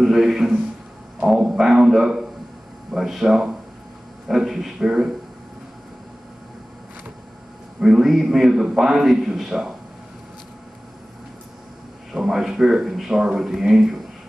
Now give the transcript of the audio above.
Position, all bound up by self. That's your spirit. Relieve me of the bondage of self, so my spirit can soar with the angels.